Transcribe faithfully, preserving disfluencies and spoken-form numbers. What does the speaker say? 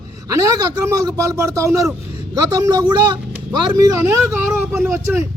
అనేక అక్రమాలకు పాల్పడుతూ ఉన్నారు. గతంలో కూడా వారి మీద అనేక ఆరోపణలు వచ్చినాయి.